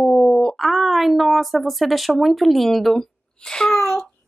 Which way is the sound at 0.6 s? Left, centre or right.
Centre.